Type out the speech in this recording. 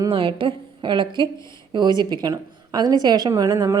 നന്നായിട്ട് ഇളക്കി യോജിപ്പിക്കണം. അതിന് ശേഷം വേണം നമ്മൾ.